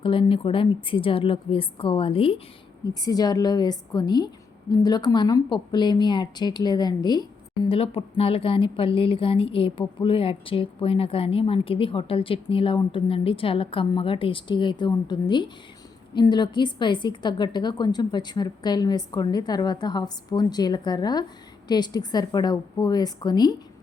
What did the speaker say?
ముక్కలన్నీ కూడా మిక్సీ జార్లోకి వేసుకోవాలి. మిక్సీ జార్లో వేసుకొని ఇందులోకి మనం పప్పులు ఏమీ యాడ్ చేయట్లేదండి. ఇందులో పుట్నాలు కానీ పల్లీలు కానీ ఏ పప్పులు యాడ్ చేయకపోయినా కానీ మనకి ఇది హోటల్ చట్నీలా ఉంటుందండి. చాలా కమ్మగా టేస్టీగా అయితే ఉంటుంది. ఇందులోకి స్పైసీకి తగ్గట్టుగా కొంచెం పచ్చిమిరపకాయలు వేసుకోండి. తర్వాత హాఫ్ స్పూన్ జీలకర్ర, టేస్ట్కి సరిపడా ఉప్పు వేసుకొని.